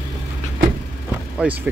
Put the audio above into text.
Ice.